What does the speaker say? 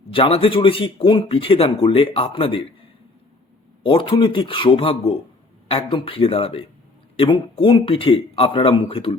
জানাতে চলেছি কোন পিঠে দান করলে আপনাদের অর্থনৈতিক সৌভাগ্য একদম ফিরে দাঁড়াবে এবং কোন পিঠে আপনারা মুখে তুলবেন।